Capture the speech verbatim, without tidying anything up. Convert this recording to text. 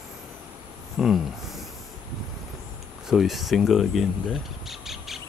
Hmm. So it's single again there.